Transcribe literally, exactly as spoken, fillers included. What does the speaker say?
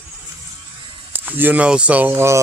You know, so, uh,